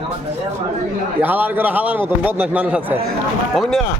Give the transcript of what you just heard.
হালার করে হালার মতন বদমাশ মানুষ আছে। না।